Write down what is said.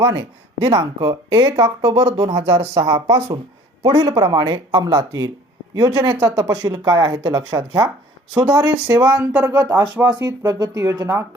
दिनांक 1 ऑक्टोबर 2006 पासून पुढील प्रमाणे अंमलात येईल. योजनेचा तपशील काय आहे ते लक्षात घ्या. सुधारित सेवा अंतर्गत आश्वासित प्रगती योजना.